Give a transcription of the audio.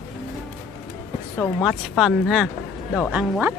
So much fun ha. Đồ ăn quá.